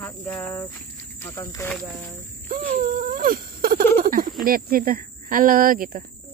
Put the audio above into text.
Guys, makan kue guys. Ah, lihat situ. Halo gitu.